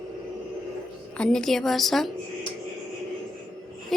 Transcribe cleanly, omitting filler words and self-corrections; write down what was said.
Anne diye bağırsam.